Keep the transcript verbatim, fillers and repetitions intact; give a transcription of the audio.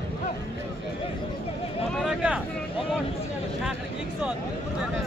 Aka, chaqirib ikki soat.